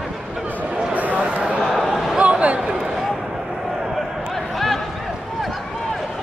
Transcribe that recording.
Over.